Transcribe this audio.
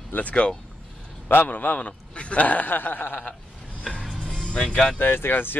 Let's go. Vámonos, vámonos. Me encanta esta canción.